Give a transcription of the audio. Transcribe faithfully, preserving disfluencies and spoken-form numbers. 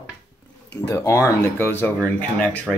The arm that goes over and connects right.